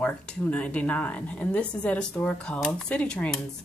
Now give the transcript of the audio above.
$2.99. And this is at a store called Citi Trends.